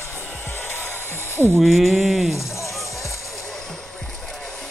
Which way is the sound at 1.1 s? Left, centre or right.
Left.